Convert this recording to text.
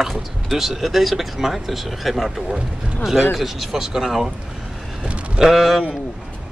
Goed, dus deze heb ik gemaakt, dus geef maar door. Het is leuk als je iets vast kan houden.